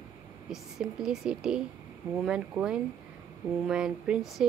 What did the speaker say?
Simplicity, woman queen, woman princess.